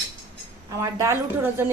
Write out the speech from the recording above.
আমার ডাল উঠানোর জন্য।